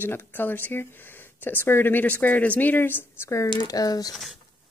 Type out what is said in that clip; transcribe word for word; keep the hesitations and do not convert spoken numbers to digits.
Up colors here. Square root of meter squared is meters. Square root of